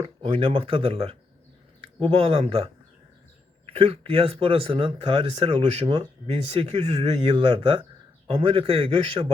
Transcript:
Oynamaktadırlar. Bu bağlamda Türk diasporasının tarihsel oluşumu 1800'lü yıllarda Amerika'ya göçle.